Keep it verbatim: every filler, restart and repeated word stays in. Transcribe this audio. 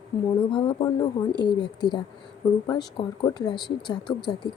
মনোভাবাপন্ন হন এই ব্যক্তিরা। রূপাস কর্কট রাশির জাতক জাতিকা।